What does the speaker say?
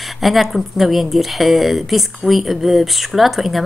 أنا كنت ناوية ندير بسكوي بالشوكولاته، وإنما.